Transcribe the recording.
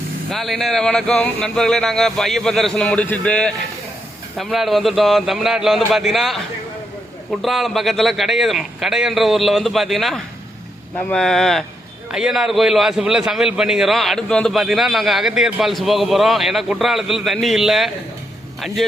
காலை நேர வணக்கம் நண்பர்களே. நாங்கள் இப்போ ஐயப்ப தரிசனம் முடிச்சுட்டு தமிழ்நாடு வந்துட்டோம். தமிழ்நாட்டில் வந்து பார்த்திங்கன்னா குற்றாலம் பக்கத்தில் கடையன்ற ஊரில் வந்து பார்த்திங்கன்னா நம்ம ஐயனார் கோயில் வாசப்பில் சமையல் பண்ணிக்கிறோம். அடுத்து வந்து பார்த்திங்கன்னா நாங்கள் அகத்தியர் ஃபால்ஸ் போக போகிறோம். ஏன்னா குற்றாலத்தில் தண்ணி இல்லை. 5.